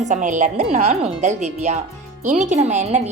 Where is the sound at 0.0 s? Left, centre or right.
Right.